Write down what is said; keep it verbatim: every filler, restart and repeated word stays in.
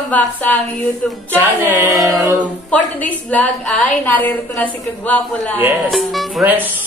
Back sa aming YouTube channel. Channel. For today's vlog ay naririto na si Kagwapo lang. Yes, fresh.